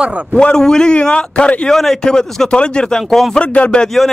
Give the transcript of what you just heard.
War weligiina kar iyoonay kabad iska tola jirtaan Koonfur Galbeed.